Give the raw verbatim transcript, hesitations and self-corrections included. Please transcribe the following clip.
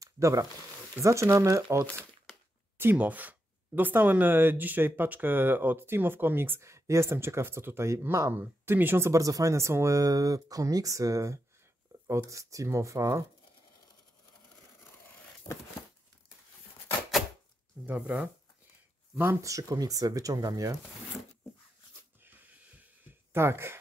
Dobra, zaczynamy od Timof. Dostałem dzisiaj paczkę od Timof Comics. Jestem ciekaw, co tutaj mam. W tym miesiącu bardzo fajne są komiksy od Timofa. Dobra. Mam trzy komiksy, wyciągam je. Tak.